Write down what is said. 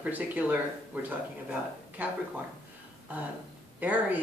Particular, we're talking about Capricorn. Aries.